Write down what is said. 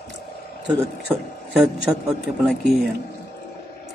Shout out kay pala kay.